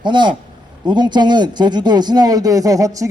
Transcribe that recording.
하나, 노동청은 제주도 신화월드에서 사측.